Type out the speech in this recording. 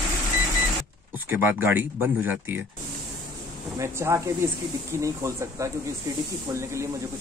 उसके बाद गाड़ी बंद हो जाती है। मैं चाह के भी इसकी डिक्की नहीं खोल सकता, क्योंकि इसकी डिक्की खोलने के लिए मुझे कुछ